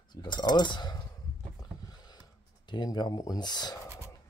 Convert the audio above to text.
Sieht das aus. Den werden wir uns